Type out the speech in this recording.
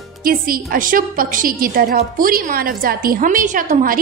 किसी अशुभ पक्षी की तरह पूरी मानव जाति हमेशा तुम्हारी।